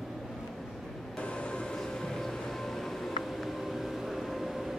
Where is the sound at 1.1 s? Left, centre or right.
Left.